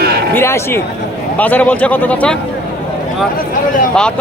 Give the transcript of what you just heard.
82। বাজারে বলছে কত চাচা? 72।